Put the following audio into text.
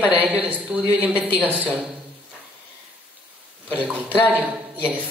Para ello el estudio y la investigación. Por el contrario, y en